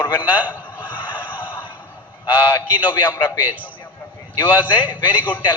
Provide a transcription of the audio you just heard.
করবেন না? কি নবী আমরা পেয়েছি। He was a very good.